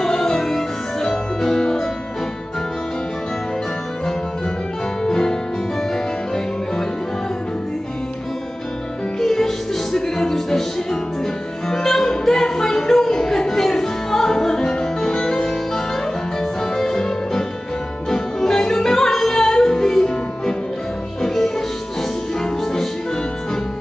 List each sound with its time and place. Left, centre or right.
0.0 s music: centre
5.0 s music: centre
9.2 s music: centre